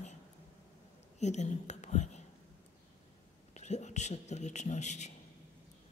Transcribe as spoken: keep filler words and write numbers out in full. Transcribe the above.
Jedynym kapłanie, który odszedł do wieczności.